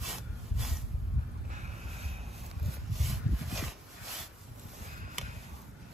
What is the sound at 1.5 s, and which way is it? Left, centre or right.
Boat, right.